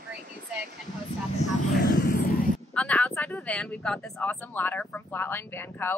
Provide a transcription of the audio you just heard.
Great music and post up and have a really nice day. On the outside of the van, we've got this awesome ladder from Flatline Vanco.